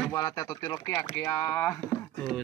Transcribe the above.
Wala teto tilo kiya-kiya.